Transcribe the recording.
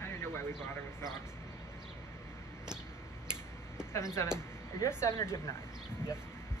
I don't know why we bother with socks. 7-7. Do you have 7 or do you have 9? Yep.